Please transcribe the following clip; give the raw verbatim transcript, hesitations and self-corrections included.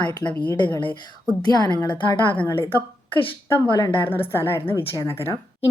ആയിട്ടുള്ള വീടുകൾ, ഉദ്യാനങ്ങൾ, തടാകങ്ങൾ, ഇതൊക്കെ ഇഷ്ടം പോലെ ഉണ്ടായിരുന്ന ഒരു സ്ഥലമായിരുന്നു വിജയനഗരം.